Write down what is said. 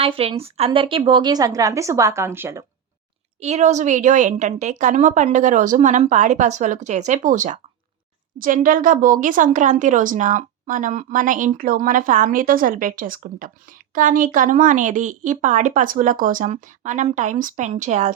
Hi friends, అందరికీ భోగి సంక్రాంతి శుభాకాంక్షలు. ఈరోజు వీడియో ఏంటంటే కనుమ పండుగ రోజు మనం పాడి పశువులకు చేసే పూజ. జనరల్గా భోగి సంక్రాంతి రోజున మనం మన ఇంట్లో మన ఫ్యామిలీతో సెలబ్రేట్ చేసుకుంటాం. కానీ కనుమ అనేది ఈ పాడి పశువుల కోసం మనం టైం స్పెండ్ చేయాల్సిన.